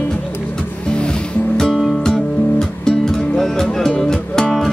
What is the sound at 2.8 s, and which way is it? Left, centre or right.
Music, centre.